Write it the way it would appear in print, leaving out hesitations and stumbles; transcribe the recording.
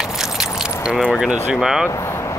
And then we're gonna zoom out.